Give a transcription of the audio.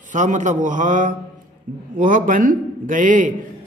स मतलब वह बन गए।